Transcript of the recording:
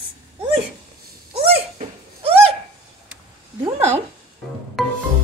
Ui, ui, ui. Deu não.